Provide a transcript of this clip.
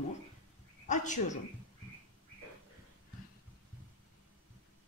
Açıyorum.